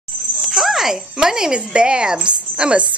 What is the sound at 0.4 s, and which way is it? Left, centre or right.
Speech, centre.